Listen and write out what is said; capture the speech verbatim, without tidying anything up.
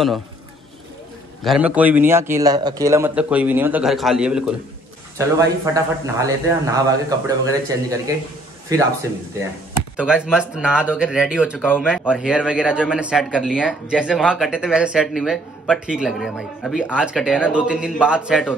दोनों घर में कोई भी नहीं है, अकेला अकेला मतलब कोई भी नहीं, मतलब घर खाली है बिल्कुल। चलो भाई फटाफट नहा लेते हैं, नहा के कपड़े वगैरह चेंज करके फिर आपसे मिलते हैं। तो गाइस मस्त नहा धो के रेडी हो चुका हूँ मैं, और हेयर वगैरह जो मैंने सेट कर लिए हैं, जैसे वहाँ कटे थे वैसे सेट नहीं हुए पर ठीक लग रहे हैं भाई। अभी आज कटे हैं ना, दो तीन दिन बाद सेट होते।